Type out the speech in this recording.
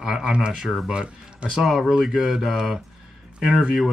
I'm not sure, but I saw a really good interview.